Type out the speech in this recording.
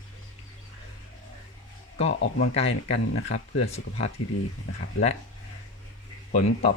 ก็ออกกำลังกายกันนะครับเพื่อสุขภาพที่ดีนะครับ และ ผลตอบ